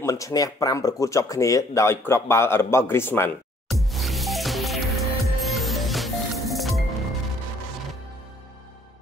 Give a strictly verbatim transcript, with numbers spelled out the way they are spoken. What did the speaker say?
មិនឈ្នះប្រាំប្រកួតជាប់គ្នាដោយគ្រាប់បាល់របស់ Griezmann។